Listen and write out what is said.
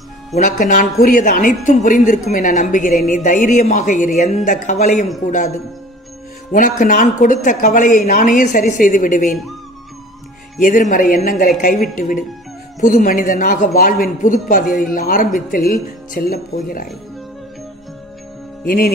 உனக்கு நான் கூறியது அனைத்தும் புரிந்திருக்கும் என நம்புகிறேன். நீ தைரியமாக இரு, எந்த கவலையும் கூடாது. உனக்கு நான் கொடுத்த கவலையை நானே சரி செய்து விடுவேன். எதிர்மறை எண்ணங்களை கைவிட்டு விடு. புது மனிதனாக வாழ்வின் புதுப்பாதையில் ஆரம்பித்தில் செல்லப் போகிறாய். இனி.